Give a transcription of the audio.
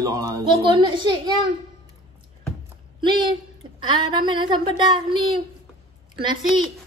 Coconut shake yang. Ni ramen asam pedas ni. Nasi.